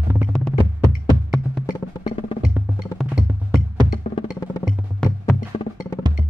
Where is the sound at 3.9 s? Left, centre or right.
Centre.